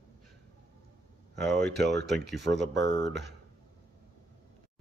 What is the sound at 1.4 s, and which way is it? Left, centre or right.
Speech, centre.